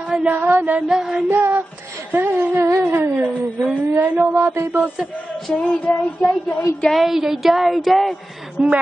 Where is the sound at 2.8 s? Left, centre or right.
Right.